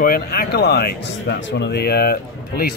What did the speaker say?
Acolytes. That's one of the police.